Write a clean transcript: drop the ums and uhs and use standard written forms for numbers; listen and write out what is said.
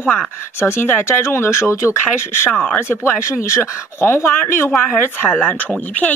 话，小心在栽种的时候就开始上，而且不管是你是黄花、绿花还是彩兰，从一片。